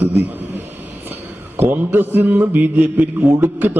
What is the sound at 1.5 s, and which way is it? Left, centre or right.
A man's voice, right.